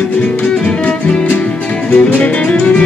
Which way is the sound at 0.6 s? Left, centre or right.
Left.